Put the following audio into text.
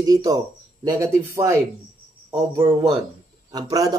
Dito, negative 5 over 1. Ang product